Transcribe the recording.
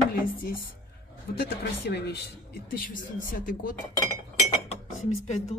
Здесь. Вот это красивая вещь. 1810 год. 75 долларов.